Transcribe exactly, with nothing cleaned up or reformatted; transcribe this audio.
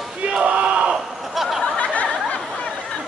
귀여워!